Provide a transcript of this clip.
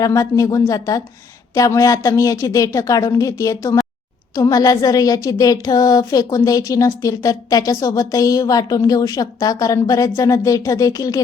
आरामात निघून जातात. त्यामुळे आता मी याची देठं काढून घेते. तुम्हाला जर याची देठं फेकून द्यायची नसतील तर त्याच्यासोबतही वाटून घेऊ शकता, कारण बरेच जण देठं देखील.